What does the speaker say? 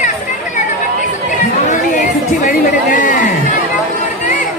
சாமியை சுற்றி வழிவிடுங்க.